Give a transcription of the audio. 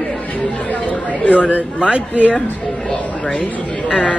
We ordered light beer. Right. And